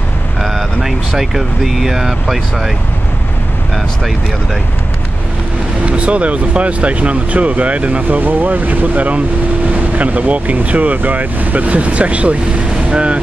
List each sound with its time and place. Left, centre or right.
0.4 s speech: centre
5.9 s speech: right
8.2 s speech: right